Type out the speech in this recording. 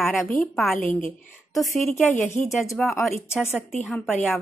भी पा लेंगे। तो फिर क्या यही जज्बा और इच्छा शक्ति हम पर्यावरण।